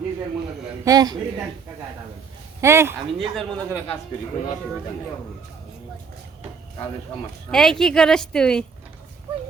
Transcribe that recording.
হ্যাঁ হ্যাঁ। আমি নিজের মনে করে কাজ করি, কোনো অসুবিধা নেই, কাজের সমস্যা। এই কি করস তুই?